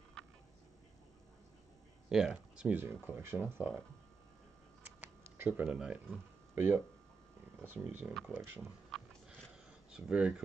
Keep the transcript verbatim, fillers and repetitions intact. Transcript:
Yeah, it's museum collection, I thought. Tripping tonight. But yep, that's a museum collection. So very cool.